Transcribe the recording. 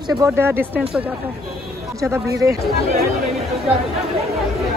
से बहुत ज़्यादा डिस्टेंस हो जाता है, ज़्यादा भीड़ है।